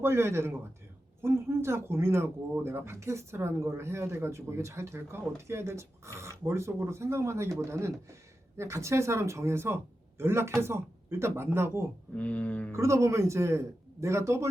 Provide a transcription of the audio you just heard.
떠벌려야 되는 것 같아요. 혼자 고민하고 내가 팟캐스트라는 거를 해야 돼가지고 이게 잘 될까? 어떻게 해야 될지 막 머릿속으로 생각만 하기보다는 그냥 같이 할 사람 정해서 연락해서 일단 만나고 그러다 보면 이제 내가.